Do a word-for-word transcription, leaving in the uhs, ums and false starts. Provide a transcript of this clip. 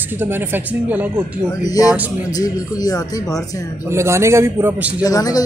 इसकी तो मैन्युफैक्चरिंग भी अलग होती होगी ये पार्ट्स में। जी बिल्कुल, ये आते ही बाहर से हैं। और लगाने का भी पूरा प्रोसीजर लगाने का।